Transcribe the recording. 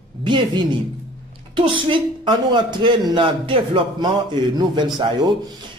Byenvini. Touswit, an nou rantre nan devlòpman nouvèl sa yo.